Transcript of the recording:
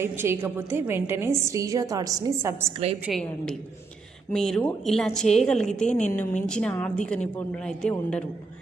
చేయకపోతే వెంటనే శ్రీజ థాట్స్ని సబ్స్క్రైబ్ చేయండి. మీరు ఇలా చేయగలిగితే నిన్ను మించిన ఆర్థిక నిపుణులు అయితే ఉండరు.